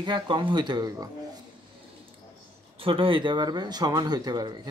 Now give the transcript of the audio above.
কম হইতে হইব, ছোট হইতে পারবে, সমান হইতে পারবে।